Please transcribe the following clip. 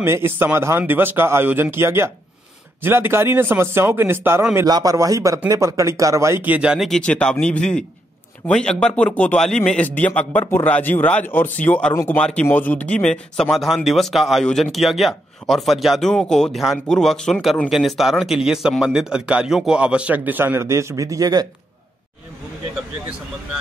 में इस समाधान दिवस का आयोजन किया गया। जिलाधिकारी ने समस्याओं के निस्तारण में लापरवाही बरतने पर कड़ी कार्रवाई किए जाने की चेतावनी भी दी। वहीं अकबरपुर कोतवाली में एसडीएम अकबरपुर राजीव राज और सीओ अरुण कुमार की मौजूदगी में समाधान दिवस का आयोजन किया गया और फरियादियों को ध्यानपूर्वक सुनकर उनके निस्तारण के लिए संबंधित अधिकारियों को आवश्यक दिशा निर्देश भी दिए गए। भूमि के कब्जे के संबंध में।